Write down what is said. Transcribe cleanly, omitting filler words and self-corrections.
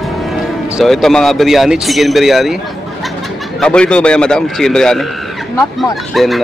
So ito mga biryani, chicken biryani. Paborito mo ba yan, madam? Chicken biryani? Not much. Then